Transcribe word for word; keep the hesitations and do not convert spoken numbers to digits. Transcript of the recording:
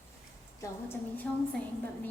เราก็จะมีช่องแสงแบบนี้